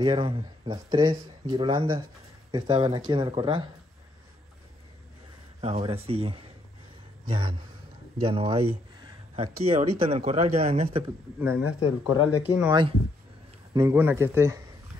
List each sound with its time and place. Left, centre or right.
0.0 s speech: right
5.6 s speech: right
11.3 s speech: centre
11.6 s speech: left
13.7 s speech: centre